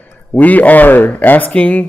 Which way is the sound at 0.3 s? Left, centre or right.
Left.